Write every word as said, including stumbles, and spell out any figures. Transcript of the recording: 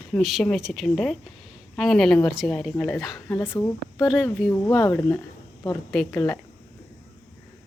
Machine വെച്ചിട്ടുണ്ട്. അങ്ങനെയെല്ലാം കുറച്ച് കാര്യങ്ങൾ. നല്ല സൂപ്പർ വ്യൂ അവിടുന്ന് പുറത്തേക്കുള്ള.